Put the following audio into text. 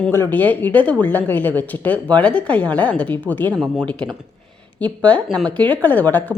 உங்களுடைய இடது உள்ளங்கையில் வச்சுட்டு வலது கையால் அந்த விபூதியை நம்ம மூடிக்கணும். இப்போ நம்ம கிழக்கு அல்லது வடக்கு.